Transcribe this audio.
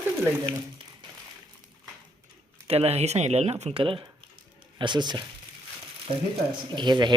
दिलंय त्यानं. त्याला हे सांगितलं ना आपण कलर असंच सर. तर हे काय असं काय? हेच आहे.